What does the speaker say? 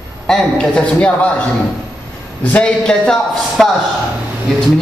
M 3 8 24 زائد 3 في 16 هي.